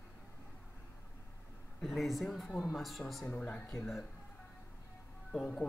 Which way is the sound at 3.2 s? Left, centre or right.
Centre.